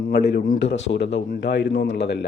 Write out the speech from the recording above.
നിങ്ങളിലുണ്ട് റസൂലുള്ള, ഉണ്ടായിരുന്നു എന്നുള്ളതല്ല.